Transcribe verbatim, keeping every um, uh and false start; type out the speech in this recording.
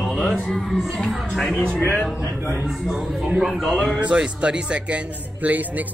Dollars, Chinese yuan, Hong Kong dollars. So it's thirty seconds, place next.